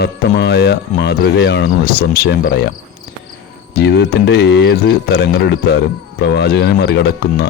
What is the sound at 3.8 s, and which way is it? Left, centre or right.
Speech, left.